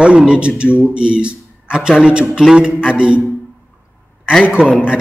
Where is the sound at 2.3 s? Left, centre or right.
Centre.